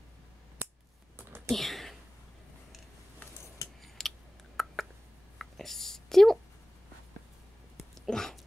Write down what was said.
Yeah. Still.